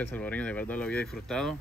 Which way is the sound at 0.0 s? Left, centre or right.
Centre.